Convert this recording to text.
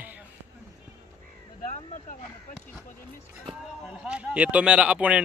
ये तो मेरा अपोनेंट।